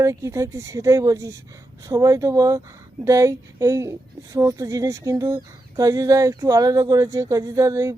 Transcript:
কি থাকছে সেটাই বলছিস। সবাই তো দেয় এই সমস্ত জিনিস, কিন্তু কাজুদা একটু আলাদা করেছে। কাজুদার এই।